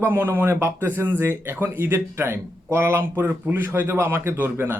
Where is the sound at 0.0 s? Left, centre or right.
Right.